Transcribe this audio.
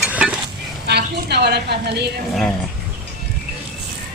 ปลาคูดนวรัตปลาทะเลกัน อ่า